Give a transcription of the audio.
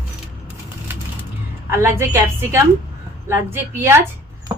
আর লাগছে ক্যাপসিকাম, লাগছে পেঁয়াজ।